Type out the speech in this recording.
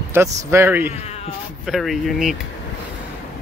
That's very, very unique.